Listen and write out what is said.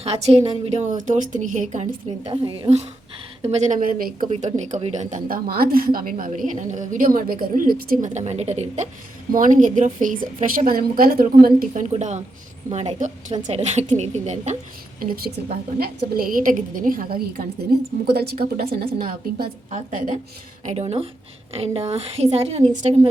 ಆಚೆ ನಾನು ವಿಡಿಯೋ ತೋರಿಸ್ತೀನಿ ಹೇಗೆ ಕಾಣಿಸ್ತೀನಿ ಅಂತ. ಹೇಳು, ತುಂಬ ಜನ ಮೇಲೆ makeup without makeup video ಅಂತ ಅಂತ ಮಾತ್ರ ಕಮೆಂಟ್ ಮಾಡಬೇಡಿ. ನಾನು ವಿಡಿಯೋ ಮಾಡಬೇಕಾದ್ರೂ ಲಿಪ್ಸ್ಟಿಕ್ ಮಾತ್ರ ಮ್ಯಾಂಡೇಟರಿ ಇರುತ್ತೆ. ಮಾರ್ನಿಂಗ್ ಎದ್ದಿರೋ face fresh up ಅಂದರೆ ಮುಖ ಎಲ್ಲ ತೊಳ್ಕೊಂಬಂದು ಟಿಫನ್ ಕೂಡ ಮಾಡಾಯಿತು. ಟಿಫನ್ ಸೈಡಲ್ಲಿ ಹಾಕ್ತೀನಿ ತಿಂದೆ ಅಂತ. ಲಿಪ್ಸ್ಟಿಕ್ ಸ್ವಲ್ಪ ಹಾಕೊಂಡೆ. ಸ್ವಲ್ಪ ಲೇಟಾಗಿ ಇದ್ದಿದ್ದೀನಿ, ಹಾಗಾಗಿ ಈಗ ಕಾಣಿಸ್ತೀನಿ. ಮುಖದಲ್ಲಿ ಚಿಕ್ಕ ಪುಟ್ಟ ಸಣ್ಣ ಸಣ್ಣ ಪಿಂಪಲ್ಸ್ ಆಗ್ತಾ ಇದೆ, I don't know. And ಈ ಸ್ಯಾರಿ ನಾನು ಇನ್ಸ್ಟಾಗ್ರಾಮಲ್ಲಿ.